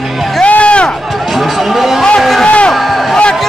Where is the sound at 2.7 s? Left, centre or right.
Centre.